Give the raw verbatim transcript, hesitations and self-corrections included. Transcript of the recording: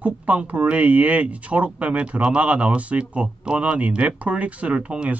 쿠팡 플레이에 초록뱀의 드라마가 나올 수 있고 또는 이 넷플릭스를 통해서.